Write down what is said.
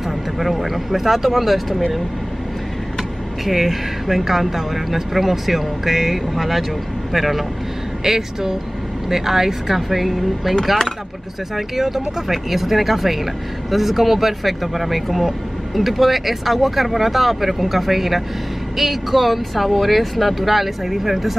Bastante, pero bueno, me estaba tomando esto, miren, que me encanta ahora. No es promoción, ok, ojalá yo, pero no. Esto de Ice Caffeine me encanta porque ustedes saben que yo no tomo café y eso tiene cafeína. Entonces es como perfecto para mí, como un tipo de, es agua carbonatada pero con cafeína y con sabores naturales. Hay diferentes.